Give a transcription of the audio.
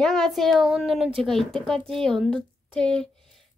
안녕하세요. 오늘은 제가 이때까지 언더테일.